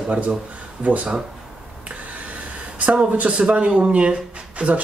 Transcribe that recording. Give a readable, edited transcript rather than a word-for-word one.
Bardzo włosa. Samo wyczesywanie u mnie zaczęło.